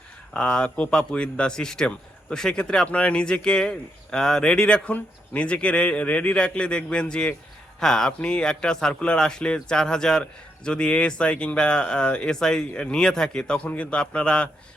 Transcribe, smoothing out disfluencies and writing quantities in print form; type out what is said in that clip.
cope up with the system. তো সেক্ষেত্রে আপনারা নিজেকে রেডি রাখুন। নিজেকে রেডি রাখলে দেখবেন যে হ্যাঁ, আপনি একটা সার্কুলার আসলে 4000 যদি এএসআই কিংবা এসআই নিয়ে থাকে, তখন কিন্তু আপনারা